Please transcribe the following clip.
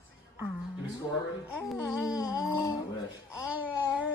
Did we score already? I wish.